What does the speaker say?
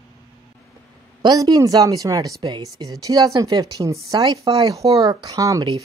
Lesbian Zombies from Outer Space is a 2015 sci-fi horror comedy.